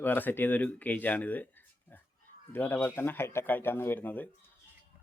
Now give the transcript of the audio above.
വേറെ സെറ്റ് ചെയ്തൊരു കേജാണിത്. ഇതും അതേപോലെ തന്നെ ഹൈടെക് ആയിട്ടാണ് വരുന്നത്.